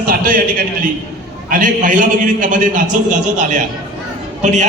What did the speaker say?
ताटं या ठिकाणी आली. अनेक महिला भगिनी त्यामध्ये नाचत गाजत आल्या, पण या.